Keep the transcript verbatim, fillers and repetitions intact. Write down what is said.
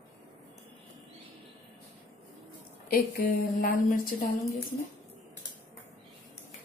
एक लाल मिर्च डालूंगी इसमें।